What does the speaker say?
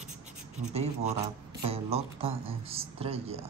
Víbora, pelota, estrella.